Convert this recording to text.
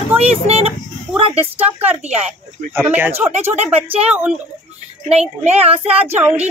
कोई इसने पूरा डिस्टर्ब कर दिया है। मेरे छोटे छोटे बच्चे हैं, उन नहीं, मैं यहाँ से आज जाऊंगी।